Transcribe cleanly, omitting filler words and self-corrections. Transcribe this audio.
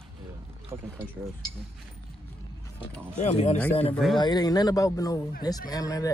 Yeah, fucking country ass. They don't be understanding, bro. Like, it ain't nothing about no this spam and that.